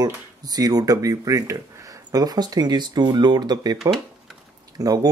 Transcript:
40W printer. Now the first thing is to load the paper. Now go